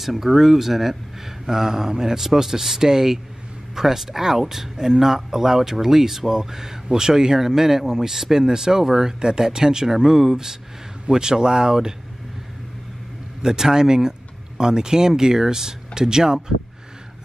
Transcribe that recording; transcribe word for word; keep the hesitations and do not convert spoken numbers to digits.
Some grooves in it, um, and it's supposed to stay pressed out and not allow it to release. Well, we'll show you here in a minute when we spin this over that that tensioner moves, which allowed the timing on the cam gears to jump.